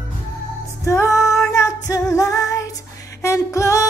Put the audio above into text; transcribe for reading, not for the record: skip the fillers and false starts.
Turn out the light and close.